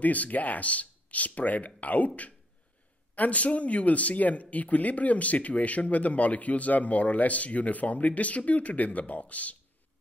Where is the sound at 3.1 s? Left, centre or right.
Left.